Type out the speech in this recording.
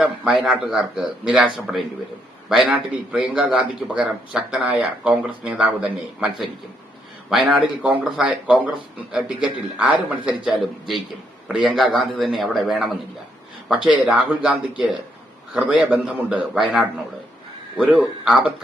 വയനാട്ടുകാർക്ക് നിരാശപ്പെടേണ്ടി വരും. വയനാട്ടിൽ പ്രിയങ്ക ഗാന്ധിക്ക് പകരം ശക്തനായ കോൺഗ്രസ് നേതാവ് തന്നെ മത്സരിക്കും. വയനാട്ടിൽ കോൺഗ്രസ് ടിക്കറ്റിൽ ആര് മത്സരിച്ചാലും ജയിക്കും. പ്രിയങ്ക ഗാന്ധി തന്നെ അവിടെ വേണമെന്നില്ല. പക്ഷേ രാഹുൽ ഗാന്ധിക്ക് ഹൃദയബന്ധമുണ്ട് വയനാടിനോട്. ഒരു ആപത്.